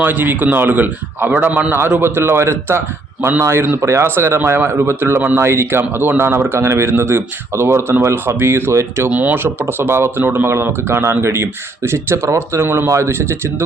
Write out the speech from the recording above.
ജീവിക്കുന്ന ആളുകൾ, അവിടെ മണ്ണ് ആ രൂപത്തിലുള്ള വരത്ത മണ്ണായിരുന്നു, പ്രയാസകരമായ രൂപത്തിലുള്ള മണ്ണായിരിക്കാം. അതുകൊണ്ടാണ് അവർക്ക് അങ്ങനെ വരുന്നത്. അതുപോലെ തന്നെ വൽ ഖബീസ്, ഏറ്റവും മോശപ്പെട്ട സ്വഭാവത്തിനോടമകൾ നമുക്ക് കാണാൻ കഴിയും. ദുഷിച്ച പ്രവർത്തനങ്ങളുമായി ദുഷിച്ച ചിന്ത.